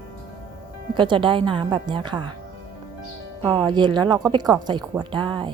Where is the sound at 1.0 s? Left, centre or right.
Centre.